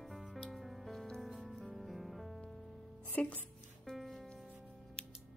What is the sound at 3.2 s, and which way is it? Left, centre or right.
Speech, left.